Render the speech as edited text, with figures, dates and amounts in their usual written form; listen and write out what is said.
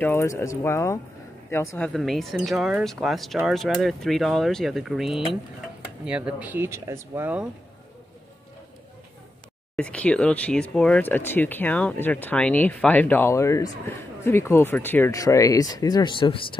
Dollars as well. They also have the mason jars, glass jars rather, $3. You have the green and you have the peach as well. These cute little cheese boards, a 2 count. These are tiny, $5. This would be cool for tiered trays. These are so